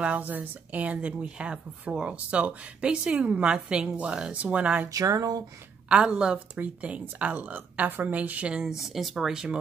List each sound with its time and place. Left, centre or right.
0.0 s speech: right
5.9 s speech: centre
8.6 s speech: centre
9.3 s speech: centre